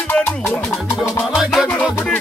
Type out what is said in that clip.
Ibe n'ụwa.